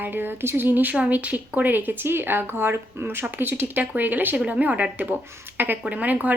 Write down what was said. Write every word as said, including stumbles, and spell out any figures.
কিছু জিনিসও আমি ঠিক করে রেখেছি, ঘর সব কিছু ঠিকঠাক হয়ে গেলে সেগুলো আমি অর্ডার দেবো এক এক করে, মানে ঘর।